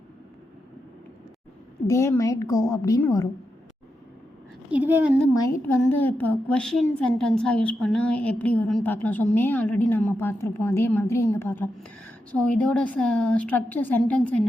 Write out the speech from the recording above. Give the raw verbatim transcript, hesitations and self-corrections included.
They might go அப்படின்னு வரும். இதுவே வந்து மைட் வந்து இப்போ கொஷின் சென்டென்ஸாக யூஸ் பண்ணால் எப்படி வரும்னு பார்க்கலாம். ஸோ மே ஆல்ரெடி நம்ம பார்த்துருப்போம், அதே மாதிரி இங்கே பார்க்கலாம். ஸோ இதோட ச ஸ்ட்ரக்சர் சென்டென்ஸ் என்ன?